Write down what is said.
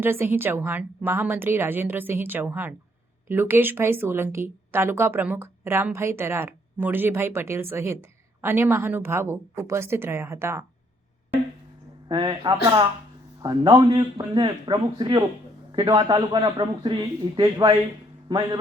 રાજેન્દ્રસિંહ ચૌહાણ, મહામંત્રી રાજેન્દ્રસિંહ ચૌહાણ, લુકેશભાઈ સોલંકી, તાલુકા પ્રમુખ રામભાઈ તરાર, મૂળજીભાઈ પટેલ સહિત અન્ય મહાનુભાવો ઉપસ્થિત રહ્યા હતા. આપણા નવનિયુક્ત બંને પ્રમુખશ્રીઓ, ખેડવા તાલુકાના પ્રમુખ શ્રી હિતેશભાઈ મહેન્દ્ર.